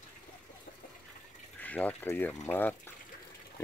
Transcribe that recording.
Jaca aí é mato.